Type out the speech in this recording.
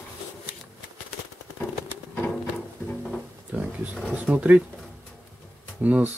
Так, если посмотреть, у нас